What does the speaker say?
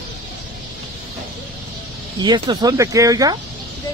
¿Y estos son de qué, oiga?